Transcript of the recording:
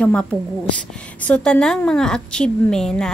Mapugos. So tanang mga achievement na.